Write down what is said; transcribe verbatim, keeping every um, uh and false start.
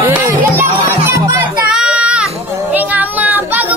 எங்க அம்மா அப்பாவுக்கு.